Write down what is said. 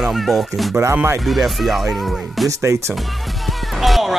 I'm bulking, but I might do that for y'all anyway. Just stay tuned. All right.